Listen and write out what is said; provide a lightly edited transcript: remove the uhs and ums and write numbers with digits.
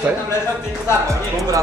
Tam leżał, ktoś go zabrał, nie wiem.